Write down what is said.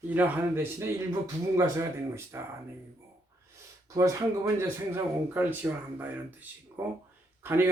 하는 대신에 일부 부분과세가 되는 것이다. 얘기고, 부가 상급은 이제 생산 원가를 지원한다 이런 뜻이 있고, 간이.